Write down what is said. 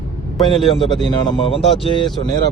Finally வந்து பார்த்தீங்கன்னா நம்ம வந்தாச்சு. ஸோ நேராக.